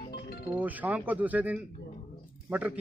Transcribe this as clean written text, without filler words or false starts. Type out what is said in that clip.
तो शाम को दूसरे दिन मटर की।